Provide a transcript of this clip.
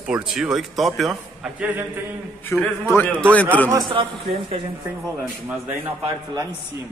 Esportivo aí, que top, ó. Aqui a gente tem três modelos. Tô entrando. Pra mostrar pro cliente que a gente tem volante, mas daí na parte lá em cima.